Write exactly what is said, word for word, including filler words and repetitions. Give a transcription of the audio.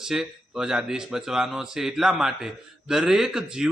છે તો જ આ દેશ બચવાનો છે. એટલા માટે દરેક જીવ.